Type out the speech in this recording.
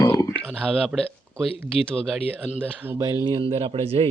અને હવે આપણે કોઈ ગીત વગાડીએ અંદર મોબાઈલની અંદર આપણે જઈ.